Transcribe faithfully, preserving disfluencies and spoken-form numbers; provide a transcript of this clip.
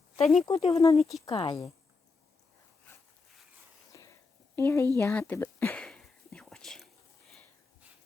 Та нікуди вона не тікає. Я, я тебе не хочу.